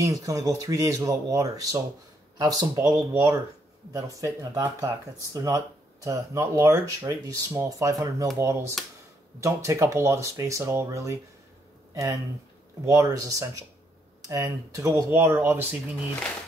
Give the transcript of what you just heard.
Going to go 3 days without water, so have some bottled water that'll fit in a backpack. They're not large, right? These small 500 ml bottles don't take up a lot of space at all, really, and water is essential. And to go with water, obviously we need